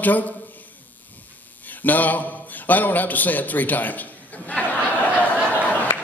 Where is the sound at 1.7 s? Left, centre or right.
Left.